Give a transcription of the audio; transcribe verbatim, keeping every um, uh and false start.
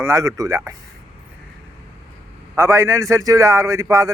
എന്നാൽ കിട്ടൂല. അപ്പോൾ അതിനനുസരിച്ച് ഒരു ആറുവരിപ്പാത.